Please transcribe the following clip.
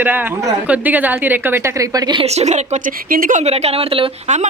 కొద్దిగా చాలు తీరు, ఎక్కువ పెట్టకరా, ఇప్పటికే షుగర్ ఎక్కువ వచ్చి కిందికి వంగురా, కనబడతలేవు అమ్మ.